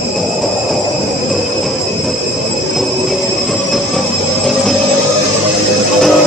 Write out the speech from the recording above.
(no speech)